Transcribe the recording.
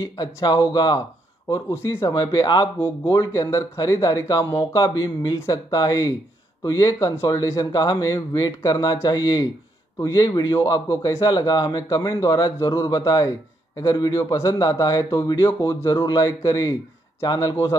अच्छा होगा और उसी समय पे आपको गोल्ड के अंदर खरीदारी का मौका भी मिल सकता है। तो ये कंसोलिडेशन का हमें वेट करना चाहिए। तो ये वीडियो आपको कैसा लगा हमें कमेंट द्वारा ज़रूर बताएं। अगर वीडियो पसंद आता है तो वीडियो को ज़रूर लाइक करें, चैनल को।